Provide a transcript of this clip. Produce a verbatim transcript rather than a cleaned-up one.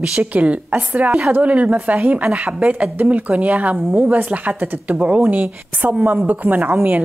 بشكل أسرع. هدول المفاهيم أنا حبيت أقدم لكم إياها مو بس لحتى تتبعوني صما بكما عميا.